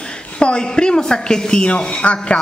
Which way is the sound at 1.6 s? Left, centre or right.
Left.